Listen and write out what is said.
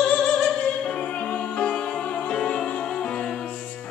Rugged cross.